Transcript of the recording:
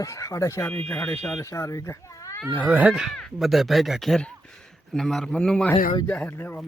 4.5 વીઘા, 4.5, 4 વીઘા. અને હવે હે બધા ભેગા ઘેર અને મારા મનુમાં આવી જાય લેવા.